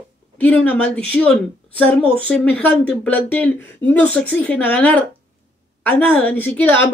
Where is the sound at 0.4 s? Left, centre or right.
Centre.